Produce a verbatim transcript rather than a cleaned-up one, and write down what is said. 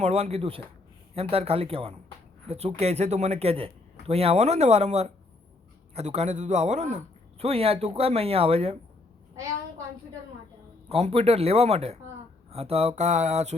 મળવાનું કીધું છે એમ તારે ખાલી કહેવાનું. એટલે શું કહે છે તું મને કહેજે. તું અહીંયા આવવાનો ને વારંવાર આ દુકાને તો તું આવવાનો ને? શું અહીંયા તું કેમ અહીંયા આવે છે? અહીંયા હું કોમ્પ્યુટર માટે આવું. કોમ્પ્યુટર લેવા માટે? હા. હા, તો કા આ.